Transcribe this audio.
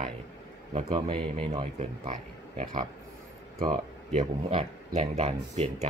แล้วก็ไม่น้อยเกินไปนะครับ ก็เดี๋ยวผมอัดแรงดันเปลี่ยน